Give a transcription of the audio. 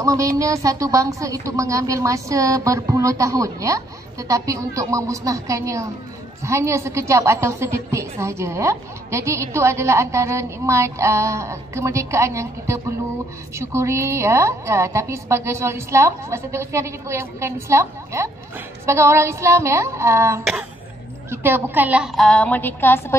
Membina satu bangsa itu mengambil masa berpuluh tahun ya, tetapi untuk memusnahkannya hanya sekejap atau sedetik sahaja ya. Jadi itu adalah antara nikmat kemerdekaan yang kita perlu syukuri ya. Tapi sebagai seorang Islam, sebab saya tengok sini ada juga yang bukan Islam ya. Sebagai orang Islam ya, kita bukanlah merdeka sepenuhnya.